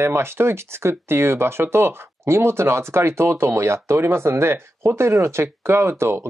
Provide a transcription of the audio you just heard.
一息つくっていう場所と、荷物の預かり等々もやっておりますんで、ホテルのチェックアウト